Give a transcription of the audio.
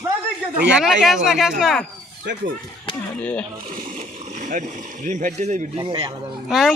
না না, ক্যাশ না, ক্যাশ না। দেখো, ডিম ফাটতে যাইবে, ডিম। হ্যাঁ।